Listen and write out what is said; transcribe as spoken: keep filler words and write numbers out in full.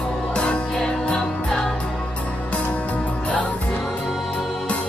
A khian lam dang lo chu.